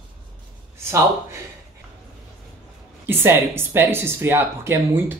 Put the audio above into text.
Sal. E sério, espere isso esfriar porque é muito